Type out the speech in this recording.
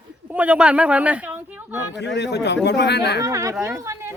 ผมมาจากบ้านไหมความนะ จองคิวก่อน คิวเลยเขาจองก่อนว่างั้นน่ะ หาคิวก่อนเนี่ย